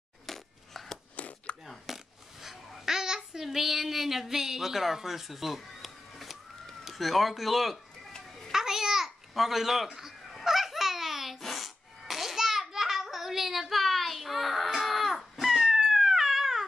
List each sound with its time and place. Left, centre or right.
0.3 s a sound: centre
1.1 s chopping: left
1.9 s coin: centre
2.4 s babbling: centre
3.4 s speech: centre
8.5 s babbling: centre
10.4 s baby laughter: centre
11.5 s a sound: centre
15.1 s cat: centre